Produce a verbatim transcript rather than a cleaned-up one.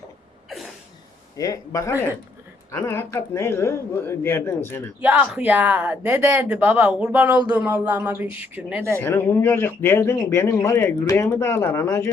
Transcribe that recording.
E bak hele. Ana hakikat ne kız bu derdin senin? Yok ya, ne derdi baba, kurban olduğum Allah'ıma bir şükür, ne derdi? Senin buncacık derdin benim var ya yüreğimi dağlar anacığım.